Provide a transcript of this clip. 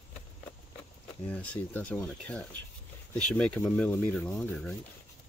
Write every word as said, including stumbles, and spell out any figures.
Yeah, see, it doesn't want to catch. They should make them a millimeter longer, right?